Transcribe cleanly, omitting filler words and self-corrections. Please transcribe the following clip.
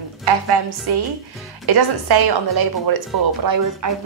FMC. It doesn't say on the label what it's for, but I